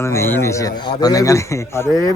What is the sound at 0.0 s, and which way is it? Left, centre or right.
A man's voice, centre.